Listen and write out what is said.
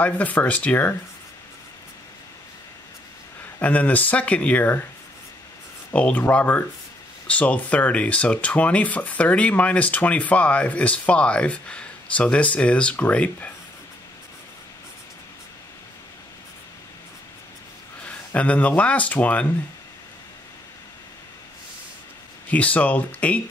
The first year. And then the second year, old Robert sold 30. So 30 minus 25 is 5. So this is grape. And then the last one, he sold 8.